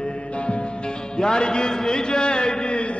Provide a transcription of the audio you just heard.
Yar gizlice.